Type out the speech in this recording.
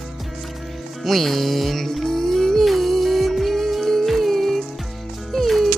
Win.